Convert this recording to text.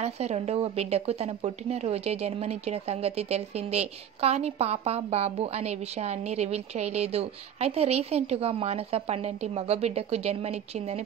మానస రెండవ బిడ్డకు తన పుట్టినరోజే జన్మనిచ్చిన సంగతి తెలిసిందే. కానీ పాప బాబు అనే విషయాన్ని రివీల్ చేయలేదు. అయితే రీసెంట్గా మానస పండంటి మగబిడ్డకు జన్మనిచ్చిందని.